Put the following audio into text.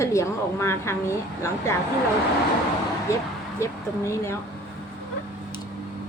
ลียงออกมาทางนี้ หลังจากที่เรา เย็บตรงนี้แล้ว